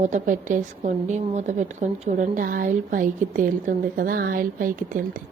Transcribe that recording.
మూత పెట్టేసుకోండి. మూత పెట్టుకొని చూడండి, ఆయిల్ పైకి తేలుతుంది కదా. ఆయిల్ పైకి తేలితే.